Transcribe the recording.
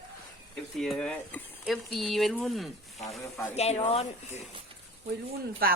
FC ใช่ไหม FC วัยรุ่น ฝากเลยฝาก ใจร้อน วัยรุ่นฝาก